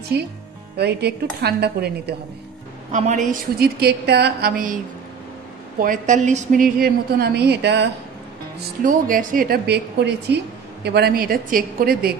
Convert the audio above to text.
এবার এটা একটু ঠান্ডা করে নিতে হবে। আমার এই সুজির কেকটা আমি 45 মিনিটের মতন আমি এটা স্লো গ্যাসে এটা বেক করেছি। এবার আমি এটা চেক করে দেখব।